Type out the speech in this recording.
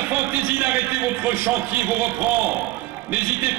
Fantaisie d'arrêter votre chantier vous reprend. N'hésitez